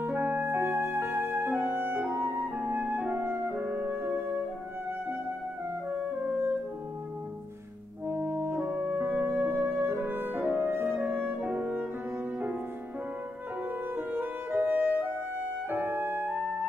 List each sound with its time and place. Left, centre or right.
0.4 s music: right
3.5 s music: right
8.1 s french horn: right
8.7 s music: right
11.4 s music: right
13.9 s music: right